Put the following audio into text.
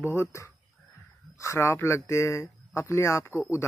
बहुत ख़राब लगते हैं, अपने आप को उदास।